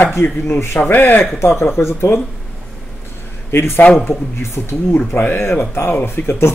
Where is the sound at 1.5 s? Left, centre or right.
Left.